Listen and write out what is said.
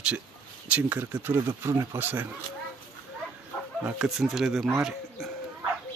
Ce încărcătură de prune poate să aibă. La cât sunt ele de mari.